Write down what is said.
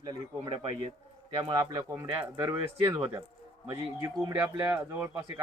आपल्याला ही कोंबड्या पाहिजेत, त्यामुळे आपल्या कोंबड्या दरवेळेस चेंज होत्यात. म्हणजे जी कोंबडी आपल्या जवळपास एक.